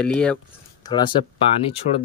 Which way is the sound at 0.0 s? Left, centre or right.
Centre.